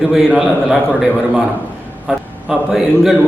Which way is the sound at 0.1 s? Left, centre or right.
Centre.